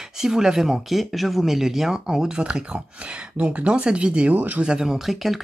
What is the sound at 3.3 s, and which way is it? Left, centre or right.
Speech, right.